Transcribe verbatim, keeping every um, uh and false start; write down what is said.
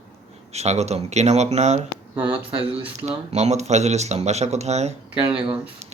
স্বাগতম। কি নাম আপনার? মোহাম্মদ ফাইজুল ইসলাম। মোহাম্মদ ফাইজুল ইসলাম, বাসা কোথায়? কেরানীগঞ্জ।